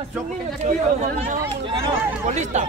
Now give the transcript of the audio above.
Futbolista.